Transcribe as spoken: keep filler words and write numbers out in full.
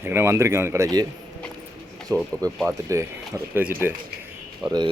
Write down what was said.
ஏற்கனவே வந்திருக்கேன் அந்த கடைக்கு. ஸோ இப்போ போய் பார்த்துட்டு அவரை பேசிவிட்டு ஒரு.